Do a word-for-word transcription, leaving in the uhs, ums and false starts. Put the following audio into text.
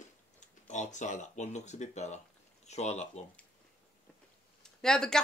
I'd say that one looks a bit better. Try that one. Now the gas.